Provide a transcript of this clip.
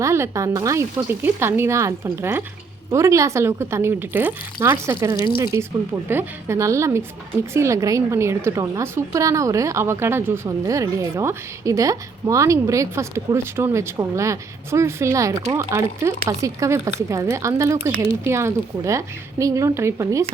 இல்லை நான் இப்போதைக்கு தண்ணி தான் ஆட் பண்ணுறேன். ஒரு கிளாஸ் அளவுக்கு தண்ணி விட்டுட்டு நாட்டு சர்க்கரை 2 டீஸ்பூன் போட்டு இதை நல்லா மிக்சியில் கிரைண்ட் பண்ணி எடுத்துட்டோம்னா சூப்பரான ஒரு அவகாடோ ஜூஸ் வந்து ரெடி ஆகிடும். இதை மார்னிங் பிரேக்ஃபாஸ்ட்டு குடிச்சிட்டோன்னு வச்சுக்கோங்களேன், ஃபுல் ஃபில்லாக இருக்கும். அடுத்து பசிக்கவே பசிக்காது. அந்தளவுக்கு ஹெல்த்தியானதும் கூட. நீங்களும் ட்ரை பண்ணி.